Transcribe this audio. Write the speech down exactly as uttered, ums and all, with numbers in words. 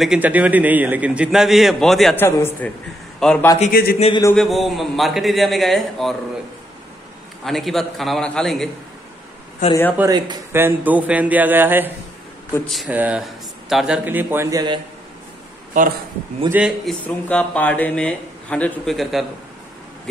लेकिन चट्टी वट्टी नहीं है, लेकिन जितना भी है बहुत ही अच्छा दोस्त है। और बाकी के जितने भी लोग हैं वो मार्केट एरिया में गए और आने के बाद खाना वाना खा लेंगे। और यहाँ पर एक फैन, दो फैन दिया गया है, कुछ चार्जर के लिए पॉइंट दिया गया है। और मुझे इस रूम का पर डे में हंड्रेड रुपये कर कर।